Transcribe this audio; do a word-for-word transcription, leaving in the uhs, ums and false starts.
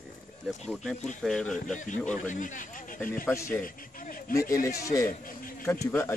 les crottins pour faire la fumier organique. Elle n'est pas chère, mais elle est chère. Quand tu vas à